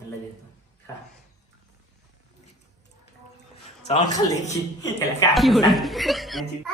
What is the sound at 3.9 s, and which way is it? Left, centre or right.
Speech, centre.